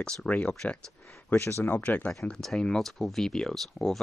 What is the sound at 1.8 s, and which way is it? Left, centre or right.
Speech, left.